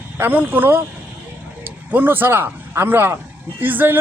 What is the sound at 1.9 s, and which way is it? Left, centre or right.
A man's voice, right.